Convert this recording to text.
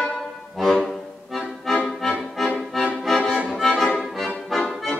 (no speech)